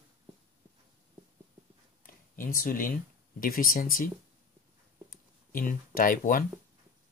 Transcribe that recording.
Insulin deficiency in type 1.